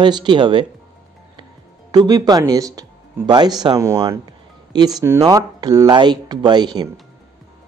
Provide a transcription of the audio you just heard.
ভয়েসটি হবে, to be punished by someone is not liked by him.